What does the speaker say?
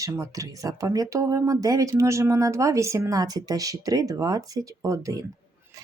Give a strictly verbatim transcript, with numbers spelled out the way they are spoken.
три, запам'ятовуємо. дев'ять множимо на два – вісімнадцять та ще три – двадцять один.